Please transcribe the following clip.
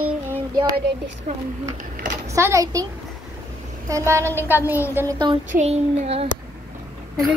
And they ordered this from Sad, I think. And meron din kami ganitong chain na.